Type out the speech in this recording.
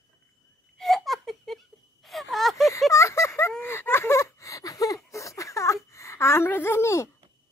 हाम्रो चाहिँ नि।